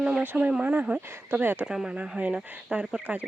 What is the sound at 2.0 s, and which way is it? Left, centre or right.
Speech, right.